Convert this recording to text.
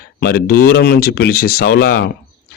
మరి దూరం నుంచి పిలిచి, సౌలా,